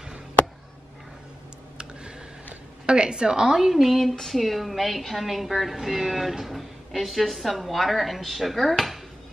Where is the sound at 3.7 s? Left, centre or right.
Centre.